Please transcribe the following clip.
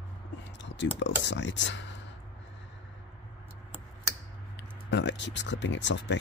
I'll do both sides. Oh, it keeps clipping itself back.